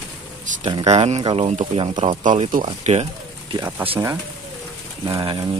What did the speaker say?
Sedangkan kalau untuk yang trotol itu ada di atasnya. Nah, yang